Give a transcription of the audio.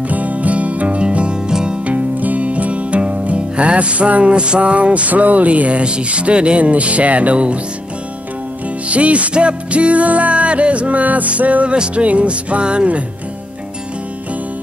I sung the song slowly as she stood in the shadows. She stepped to the light as my silver string spun.